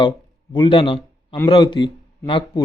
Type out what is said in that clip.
Buldhana, Amravati, Nagpur.